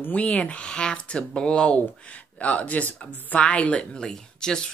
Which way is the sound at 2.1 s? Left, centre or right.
Left.